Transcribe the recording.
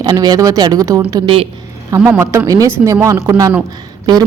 అని వేదవతి అడుగుతూ ఉంటుంది. అమ్మ మొత్తం వినేసిందేమో అనుకున్నాను, పేరు.